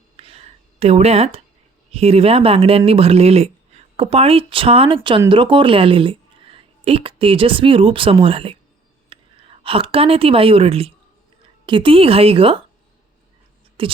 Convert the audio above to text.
तेवढ्यात हिरव्या बांगड्यांनी भरलेले, कपाळी छान चंद्रकोर ल्यालेले एक तेजस्वी रूप समोर आले. हक्काने ती बाई ओरडली, कितीही घाई गं! तिची.